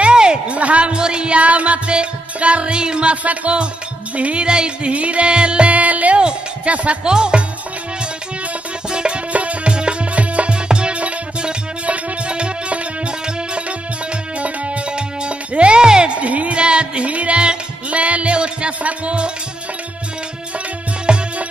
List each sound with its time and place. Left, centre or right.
0.0 s a sound: right
0.6 s a woman's voice: right
0.9 s music: right
3.3 s a woman's voice: right
4.2 s music: right
6.2 s speech: right
7.1 s music: right
8.9 s music: right
9.3 s music: right
14.4 s music: right
16.2 s music: right
21.1 s music: right